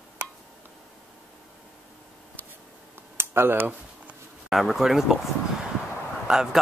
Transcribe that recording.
Hello. I'm recording with both. I've got